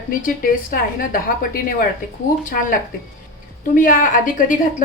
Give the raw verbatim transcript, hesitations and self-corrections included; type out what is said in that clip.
चटणीची taste आहे ना दहा पटीने वाढते, खूप छान लागते. तुम्ही या आधी कधी घातलं.